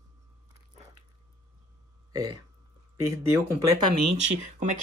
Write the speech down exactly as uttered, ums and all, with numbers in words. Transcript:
É, perdeu completamente, como é que